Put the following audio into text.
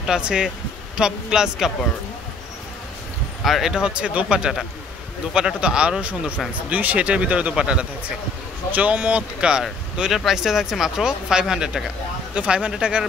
আছে top class কাপড়। আর এটা হচ্ছে দোপাট্টাটা, দোপাট্টাটা তো আরও সুন্দর ফ্রেন্ডস, দুই সেটের ভিতরে দোপাট্টাটা থাকছে, চমৎকার। তো এটার প্রাইসটা থাকছে মাত্র 500 টাকা। তো 500 টাকার।